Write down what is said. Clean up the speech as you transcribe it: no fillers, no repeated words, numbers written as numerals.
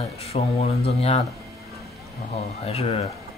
双涡轮增压的，然后还是。